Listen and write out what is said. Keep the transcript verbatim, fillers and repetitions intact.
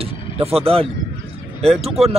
Tafadhali. E, tuko na.